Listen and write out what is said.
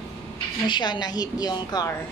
Mo siya na-hit yung car.